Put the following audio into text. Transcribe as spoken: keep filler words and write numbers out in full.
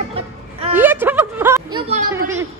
Iya, cepet banget. Yuk bola beli.